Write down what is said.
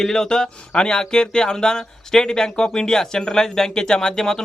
केलेलं होतं आणि अखेर ते अनुदान state bank of India centralise बँकेच्या माध्यमातून.